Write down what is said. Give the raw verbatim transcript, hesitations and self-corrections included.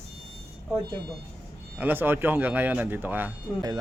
Ocho, boss. Alas otso hanggang ngayon nandito ka. Mm.